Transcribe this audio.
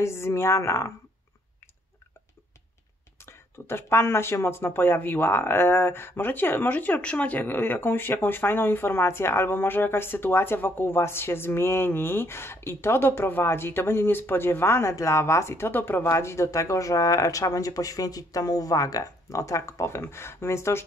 Zmiana. Tu też panna się mocno pojawiła. Możecie otrzymać jakąś fajną informację, albo może jakaś sytuacja wokół Was się zmieni i to doprowadzi, to będzie niespodziewane dla Was i to doprowadzi do tego, że trzeba będzie poświęcić temu uwagę. No tak powiem. Więc to już